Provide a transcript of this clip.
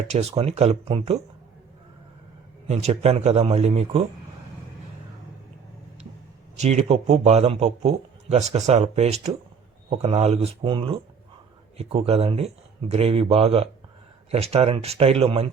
చేసుకొని కలుపుకుంటూ, నేను చెప్పాను కదా మళ్ళీ మీకు, జీడిపప్పు, బాదం పప్పు, గసగసాల పేస్ట్ ఒక 4 స్పూన్లు, ఎక్కువ కాదండి. గ్రేవీ బాగా రెస్టారెంట్ స్టైల్లో మంచి.